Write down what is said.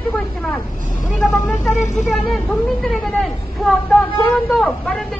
주고 있지만 우리가 먹는 쌀을 지배하는 농민들에게는 그 어떤 재원도 마련되지.